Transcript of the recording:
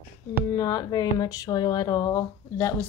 Not very much soil at all. That was